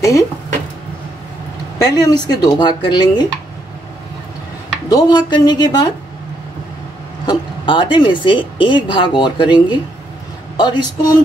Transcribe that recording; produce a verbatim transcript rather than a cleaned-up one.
हैं। पहले हम इसके दो भाग कर लेंगे। दो भाग करने के बाद हम आधे में से एक भाग और करेंगे और इसको हम।